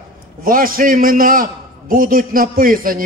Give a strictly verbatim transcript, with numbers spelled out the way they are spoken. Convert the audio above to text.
Ваші імена будуть написані.